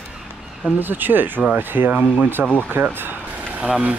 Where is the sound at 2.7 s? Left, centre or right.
Right.